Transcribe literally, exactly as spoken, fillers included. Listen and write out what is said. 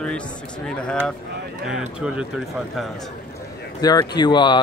Six three and a half, and two hundred thirty-five pounds. Derek, you uh,